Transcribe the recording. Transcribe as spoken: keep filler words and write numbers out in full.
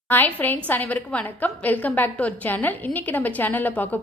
Hi friends, அனைவருக்கும் வணக்கம். Welcome back to our channel. இன்றைக்கி நம்ம சேனலில் பார்க்க